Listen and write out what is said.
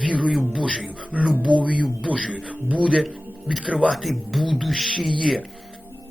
Вірою Божою, любов'ю Божою, буде відкривати будущее.